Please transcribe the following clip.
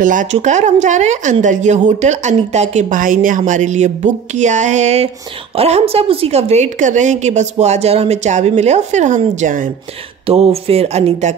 आ चुका है और हम जा रहे हैं अंदर। ये होटल अनीता के भाई ने हमारे लिए बुक किया है और हम सब उसी का वेट कर रहे हैं कि बस वो आ जाए और हमें चाबी मिले और फिर हम जाएं। तो फिर अनीता।